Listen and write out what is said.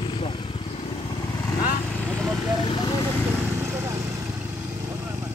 Hah?